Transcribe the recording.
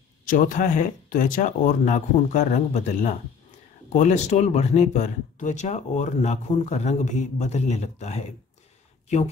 चौथा है त्वचा और नाखून का रंग बदलना। कोलेस्ट्रॉल बढ़ने पर त्वचा और नाखून का रंग भी बदलने लगता है, क्योंकि।